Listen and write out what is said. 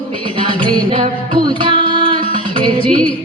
നിനപ്പു ഞാൻ.